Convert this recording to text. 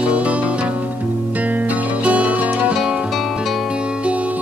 (no speech)